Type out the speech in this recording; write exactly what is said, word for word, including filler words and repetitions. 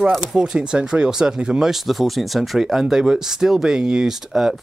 Throughout the fourteenth century, or certainly for most of the fourteenth century, and they were still being used uh,